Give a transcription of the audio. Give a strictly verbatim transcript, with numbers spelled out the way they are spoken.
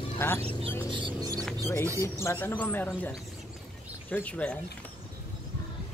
Ha? two eighty? Ba't ano ba meron dyan? Church ba yan?